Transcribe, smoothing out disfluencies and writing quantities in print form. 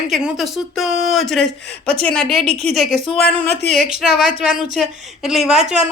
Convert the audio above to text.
કે હું તો સૂતો જ રહીશ. પછી એના ડેડી ખીજાય કે સુવાનું નથી, એક્સ્ટ્રા વાંચવાનું છે, એટલે એ વાંચવાનું.